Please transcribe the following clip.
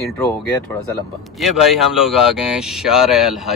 Intro हो गया थोड़ा सा लंबा। ये भाई हम लोग आ गए हैं शार।